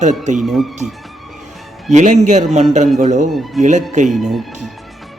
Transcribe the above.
நோக்கி, இளைஞர் மன்றங்களோ இலக்கை நோக்கி.